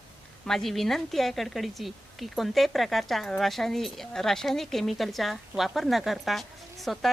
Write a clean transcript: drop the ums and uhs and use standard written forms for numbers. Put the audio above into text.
माझी विनंती आहे कडकडीची की कोणत्याही प्रकारच्या रासायनिक केमिकलचा वापर न करता स्वतः.